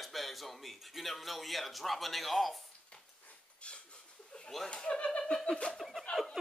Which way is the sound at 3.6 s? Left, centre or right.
Left.